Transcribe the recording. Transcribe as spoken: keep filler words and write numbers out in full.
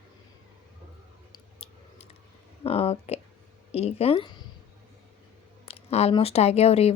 Okay, ಈಗ almost ಆಗ್ಯಾವ್ರಿ.